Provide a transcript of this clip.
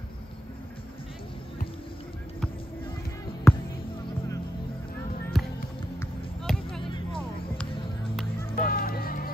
Over Kelly.